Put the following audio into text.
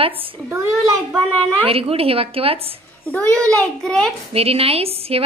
Watch. Do you like banana? Very good. हे वाक्य watch. Do you like grapes? Very nice. Hey.